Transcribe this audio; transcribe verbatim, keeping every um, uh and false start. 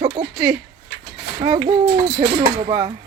젖꼭지. 아이고, 배부른 거 봐.